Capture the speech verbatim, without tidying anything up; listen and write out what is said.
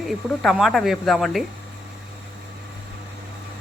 ఇప్పుడు టమాటా వేపుదామండి.